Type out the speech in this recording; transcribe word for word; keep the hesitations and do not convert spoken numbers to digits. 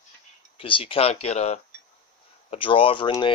because you can't get a, a driver in there.